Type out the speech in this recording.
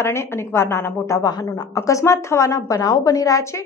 કારણે અનેકવાર નાના મોટા વાહનોના અકસ્માત થવાના બનાવો બની રહ્યા છે.